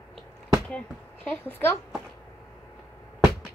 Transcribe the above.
Okay. Okay, let's go.